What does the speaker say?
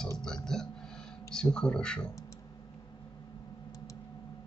Создать, да? Все хорошо.